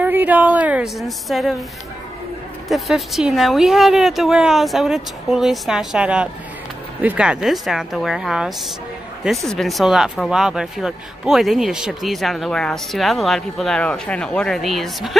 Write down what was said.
$30 instead of the 15 that we had it at the warehouse. I would have totally snatched that up. We've got this down at the warehouse. This has been sold out for a while, but if you look, boy, they need to ship these down to the warehouse too. I have a lot of people that are trying to order these.